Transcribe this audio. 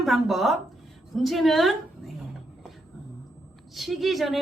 방법. 분채는 쉬기 전에.